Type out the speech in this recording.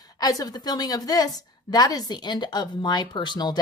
As of the filming of this, that is the end of my personal